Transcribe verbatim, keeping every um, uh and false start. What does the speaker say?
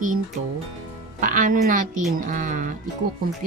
To, paano natin uh, i-compute?